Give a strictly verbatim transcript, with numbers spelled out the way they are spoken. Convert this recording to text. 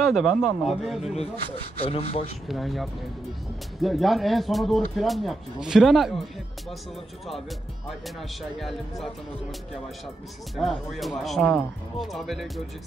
Herhalde ben de anlamadım. Abi önünüz, önün boş, fren yapmayabilirsin. Ya, yani en sona doğru fren mi yapacağız? Onu Frene Yok, hep basılı tut abi. Ay, en aşağı geldiğimiz zaten otomatik yavaşlatma sistemi. Ha, o yavaşlıyor. Ha. Tabelayı göreceksin.